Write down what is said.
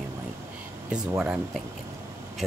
is what I'm thinking.